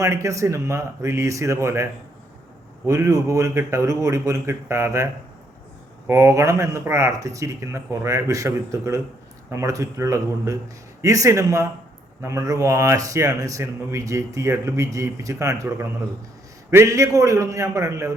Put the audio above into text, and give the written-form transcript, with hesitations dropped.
മാണിക്യം cinema release ചെയ്ത പോലെ ഒരു രൂപ പോലും കിട്ടാ, ഒരു കോടി പോലും കിട്ടാതെ പോകണമെന്ന് പ്രാർത്ഥിച്ചിരിക്കുന്ന കുറേ വിഷവിത്തുക്കൾ നമ്മുടെ ചുറ്റിലുള്ളത് കൊണ്ട് ഈ സിനിമ നമ്മുടെ ഒരു വാശിയാണ്. ഈ സിനിമ തിയേറ്ററിൽ വിജയിപ്പിച്ച് കാണിച്ചു കൊടുക്കണം എന്നുള്ളത്. വലിയ കോടികളൊന്നും ഞാൻ പറയണില്ല.